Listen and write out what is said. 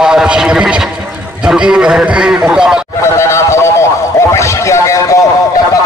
के बीच जो कि बेहतरीन मुकाबला तैनात हवा में वापस किया गया को।